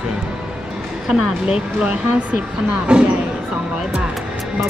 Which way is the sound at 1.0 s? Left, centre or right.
Centre.